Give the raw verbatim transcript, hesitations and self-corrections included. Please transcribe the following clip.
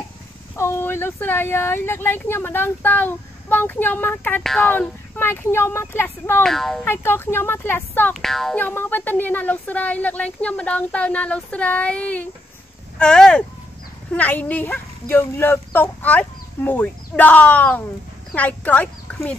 អូយលោកស្រីអើយលើកលែងខ្ញុំម្ដងទៅបងខ្ញុំមកកាត់កូនម៉ែខ្ញុំមកធ្លាក់ស្បូនហើយក៏ខ្ញុំមកធ្លាក់សុកខ្ញុំមកវេទនាណាលោកស្រីលើកលែងខ្ញុំម្ដងទៅណាលោកស្រី អឺថ្ងៃនេះយើងលើកទោសឲ្យមួយដងថ្ងៃក្រោយគ្មាន។